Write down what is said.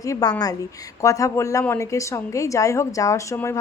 কি বাঙালি। কথা বললাম অনেকের সঙ্গেই। যাই হোক, যাওয়ার সময়।